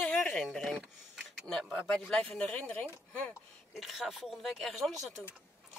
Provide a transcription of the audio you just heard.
Herinnering. Nou, bij die blijvende herinnering. Ik ga volgende week ergens anders naartoe.